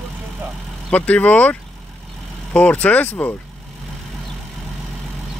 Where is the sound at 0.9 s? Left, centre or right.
Left.